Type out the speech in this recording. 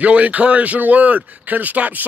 Your encouraging word can stop.